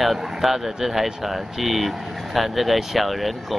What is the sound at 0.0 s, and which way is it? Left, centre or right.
Speech, centre.